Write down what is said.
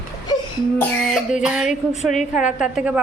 দুজনেরই খুব শরীর খারাপ, তার থেকে।